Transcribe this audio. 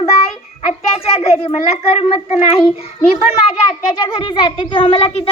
बाई आत्याच्या घरी मला करमत नाही. मी पण माझ्या आत्याच्या घरी जाते तेव्हा मला तिथं.